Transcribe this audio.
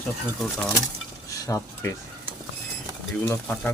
আপনার total 7 piece. এগুলো ফাটা।